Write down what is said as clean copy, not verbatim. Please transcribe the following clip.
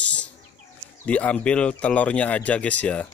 Diambil telurnya aja guys ya.